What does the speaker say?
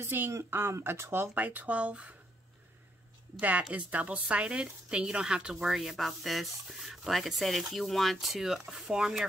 Using a 12 by 12 that is double-sided, then you don't have to worry about this. But like I said, if you want to form your